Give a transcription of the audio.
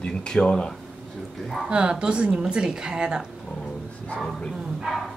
零 Q 啦。嗯，都是你们这里开的。哦，this is all red.